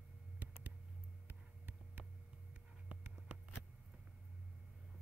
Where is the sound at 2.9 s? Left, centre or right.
Centre.